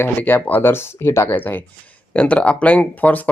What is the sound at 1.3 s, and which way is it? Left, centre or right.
Speech, left.